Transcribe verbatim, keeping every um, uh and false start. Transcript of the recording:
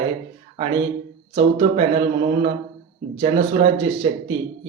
आहे आणि चौथं पॅनल म्हणून जनसुराज्य शक्ती.